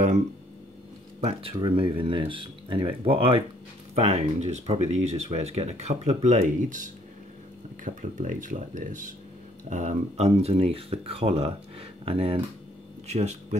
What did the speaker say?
Back to removing this. Anyway, what I found is probably the easiest way is getting a couple of blades like this, underneath the collar, and then just with